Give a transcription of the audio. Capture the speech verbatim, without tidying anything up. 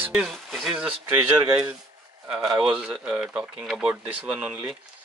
This is, this is the treasure, guys. Uh, I was uh, talking about this one only.